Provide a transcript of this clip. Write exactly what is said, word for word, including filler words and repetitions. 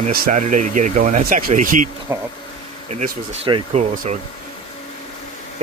This Saturday to get it going. That's actually a heat pump, and this was a straight cool. So.